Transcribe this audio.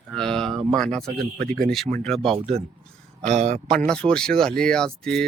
मानाचा गणपती गणेश मंडळ बावधन 50 वर्ष झाले आज ते.